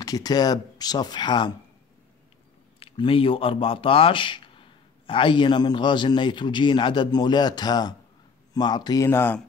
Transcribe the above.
الكتاب صفحة 114. عينة من غاز النيتروجين عدد مولاتها معطينا.